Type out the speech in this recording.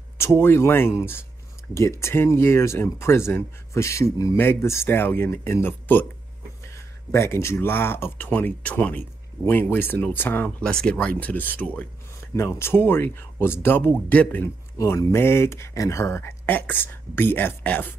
Tory Lanez get 10 years in prison for shooting Meg Thee Stallion in the foot back in July of 2020. We ain't wasting no time. Let's get right into the story. Now, Tory was double dipping on Meg and her ex-BFF.